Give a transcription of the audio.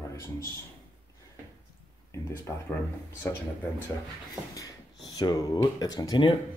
Horizons in this bathroom. Such an adventure. So let's continue.